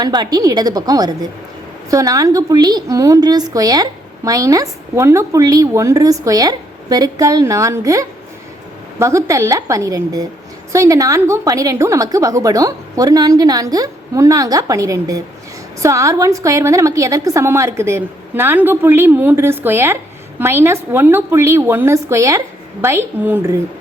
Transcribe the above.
சமன்பாட்டின் இடது பக்கம் வருது. So 4.3 square minus 1.1 square பெருக்கல் 4 வகுத்தல்ல 12. ஸோ இந்த 4ம் 12ம் நமக்கு வகுபடும். ஒரு 4 4 முன்னாங்க 12. So R1 square வந்து நமக்கு எதற்கு சமமாக இருக்குது? 4.3 square minus 1.1 square by 3.